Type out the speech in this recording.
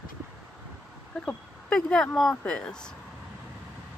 Look how big that moth is.